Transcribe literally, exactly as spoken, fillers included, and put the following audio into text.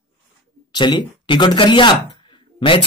चलिए टिकट कर लिया आप। मैच।